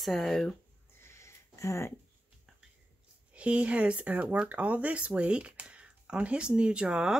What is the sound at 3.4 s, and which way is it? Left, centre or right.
Speech, centre.